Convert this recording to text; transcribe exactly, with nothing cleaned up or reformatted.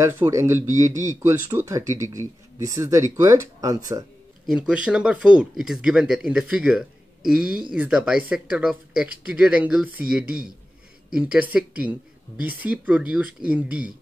Therefore, angle B A D equals to thirty degree. This is the required answer. In question number four, it is given that in the figure, A E is the bisector of exterior angle C A D intersecting B C produced in D.